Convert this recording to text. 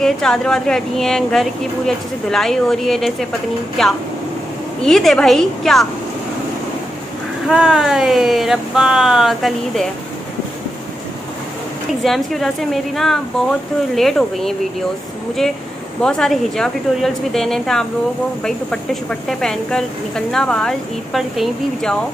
चादर वादर हटी हैं, घर की पूरी अच्छे से धुलाई हो रही है, जैसे पता नहीं क्या ईद है भाई, क्या हाय रब्बा, कल ईद है। एग्ज़ाम्स की वजह से मेरी ना बहुत लेट हो गई हैं वीडियोस। मुझे बहुत सारे हिजाब ट्यूटोरियल्स भी देने थे आप लोगों को। भाई दुपट्टे शुपट्टे पहनकर निकलना बाहर, ईद पर कहीं भी जाओ।